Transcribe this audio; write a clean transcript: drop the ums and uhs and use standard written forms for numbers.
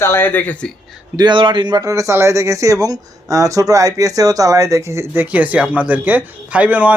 চালিয়ে দেখেছি, 2000 ওয়াট ইনভার্টারে চালিয়ে দেখেছি এবং ছোটো আইপিএসেও চালিয়ে দেখিয়েছি আপনাদেরকে। 5 in 1।